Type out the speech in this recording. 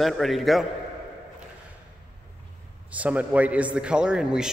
Ready to go. Summit White is the color, and we